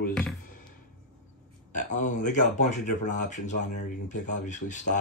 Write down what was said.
I don't know, they got a bunch of different options on there. You can pick, obviously, style.